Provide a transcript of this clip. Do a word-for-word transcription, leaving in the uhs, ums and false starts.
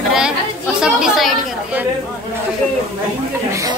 रहा है और सब डिसाइड कर रहे हैं।